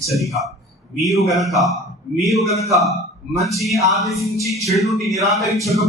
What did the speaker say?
హెచ్చరిక. మీరు గనక మంచిని ఆదేశించి చెడు నుండి నిరాకరించక.